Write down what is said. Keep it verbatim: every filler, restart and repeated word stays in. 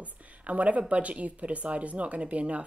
And whatever budget you've put aside is not gonna be enough.